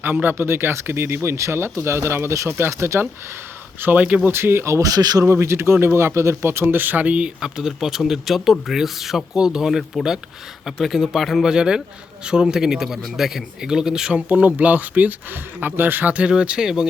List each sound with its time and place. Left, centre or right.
0.0 s speech: right
0.3 s speech: right
2.5 s speech: right
3.9 s speech: right
4.3 s speech: right
6.7 s speech: right
7.4 s speech: centre
11.4 s speech: centre
14.1 s speech: right
15.6 s speech: right
16.3 s speech: centre